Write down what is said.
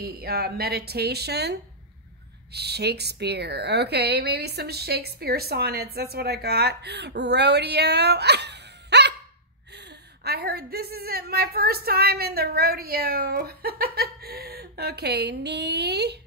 Meditation. Shakespeare. Okay, maybe some Shakespeare sonnets. That's what I got. Rodeo. I heard this isn't my first time in the rodeo. Okay, knee.